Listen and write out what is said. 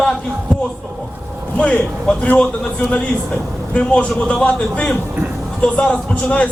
Ніяких поступок. Ми, патріоти-націоналісти, не можемо давати тим, хто зараз починає.